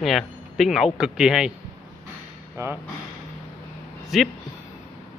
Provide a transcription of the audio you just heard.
Nha, tiếng nổ cực kỳ hay. Đó. Zip.